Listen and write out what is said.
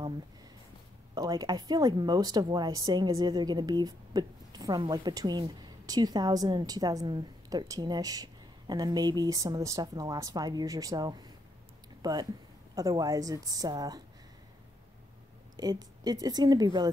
Like, I feel like most of what I sing is either going to be from like between 2000 and 2013-ish, and then maybe some of the stuff in the last 5 years or so. But otherwise, it's going to be relatively.